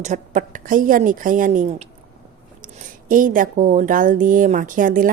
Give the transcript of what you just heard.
ঝটপট খাইয়া নি খাইয়া নি। এই দেখো ডাল দিয়ে মাখিয়া দিলাম।